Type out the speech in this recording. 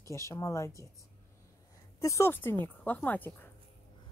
Кеша, молодец. Ты собственник, лохматик.